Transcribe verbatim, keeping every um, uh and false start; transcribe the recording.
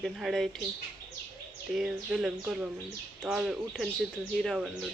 સાડા આઠે તે વેલણ કરવા માંડે. તો હવે ઉઠે ને સીધું હીરાવાનું.